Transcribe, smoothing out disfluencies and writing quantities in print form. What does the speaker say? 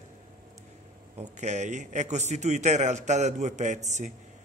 Ok, è costituita in realtà da due pezzi.